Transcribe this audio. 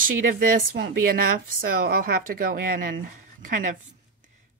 Sheet of this won't be enough, so I'll have to go in and kind of